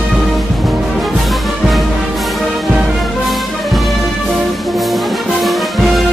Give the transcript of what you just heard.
(no speech)